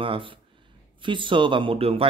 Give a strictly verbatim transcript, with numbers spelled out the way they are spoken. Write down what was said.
Fisher và một đường.